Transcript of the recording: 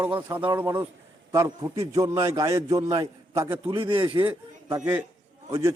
সাধারণ মানুষ তার খুঁটির জোর নাই, গায়ের জোর নাই, তাকে তুলে নিয়ে এসে তাকে ওই যে।